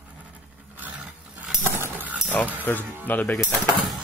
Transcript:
Oh, there's another big effect.